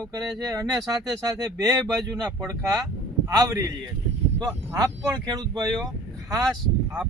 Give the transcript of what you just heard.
કરે છે અને સાથે સાથે બે બાજુના પડખા આવરી લે છે. તો આપ પણ ખેડૂત ભાઈઓ ખાસ આપ.